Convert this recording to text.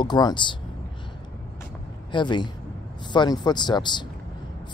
Grunts. Heavy, thudding footsteps.